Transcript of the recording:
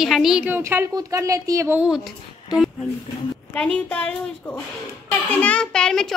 हनी को उछल कूद कर लेती है बहुत। तुम हनी उतार दो इसको करते ना पैर में।